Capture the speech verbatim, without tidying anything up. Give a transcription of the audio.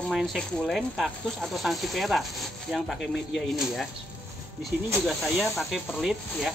Main sekulen, kaktus atau sansevieria yang pakai media ini ya. Di sini juga saya pakai perlit ya.